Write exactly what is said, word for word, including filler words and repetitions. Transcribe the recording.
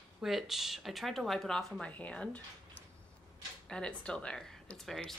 which I tried to wipe it off of my hand and it's still there. It's very